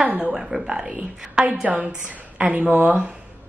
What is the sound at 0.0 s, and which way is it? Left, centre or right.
A woman's voice, right.